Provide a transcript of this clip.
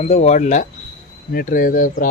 வந்து ஓடல, மீட்ரு ஏதோ.